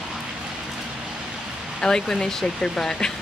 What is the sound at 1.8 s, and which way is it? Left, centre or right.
Speech, centre.